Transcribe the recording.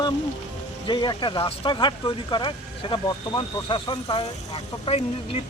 যে একটা রাস্তাঘাট তৈরি করা, সেটা বর্তমান প্রশাসন তার এতটাই নির্লিপ্ত।